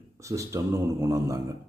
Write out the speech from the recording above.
சிஸ்டம்னு ஒன்று கொண்டாந்தாங்க.